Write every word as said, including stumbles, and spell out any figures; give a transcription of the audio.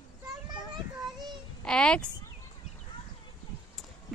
X.